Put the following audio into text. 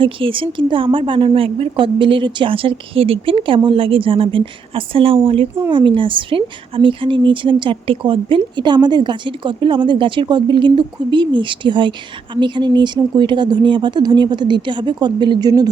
খেয়েছেন, কিন্তু আমার বানানো একবার কদবেলের হচ্ছে আচার খেয়ে দেখবেন কেমন লাগে জানাবেন। আসসালামু আলাইকুম, আমি নাসরিন। আমি এখানে নিয়েছিলাম 4টে কদবেল। এটা আমাদের গাছের কদবেল। আমাদের গাছের কদবেল কিন্তু খুবই মিষ্টি হয়। আমি এখানে নিয়েছিলাম 20 টাকা ধনিয়া পাতা। ধনিয়া পাতা দিতে হবে কদবেলের জন্য।